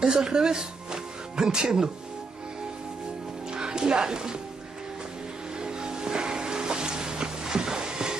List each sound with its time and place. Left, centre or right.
0.0 s speech: centre
3.5 s speech: centre
5.6 s music: centre